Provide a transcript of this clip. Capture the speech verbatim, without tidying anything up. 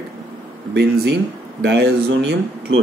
Benzene diazonium chloride.